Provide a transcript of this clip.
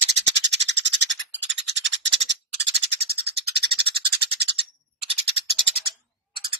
(no speech)